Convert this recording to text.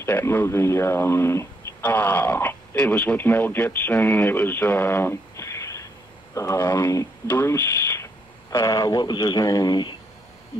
That movie, it was with Mel Gibson. It was Bruce, what was his name?